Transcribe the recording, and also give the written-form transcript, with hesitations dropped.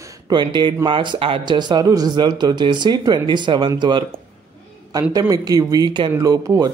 28 marks add చేస్తారు. Result వచ్చేసి 27th వరకు, అంటే మీకు ఈ వీకెండ్ లోపు.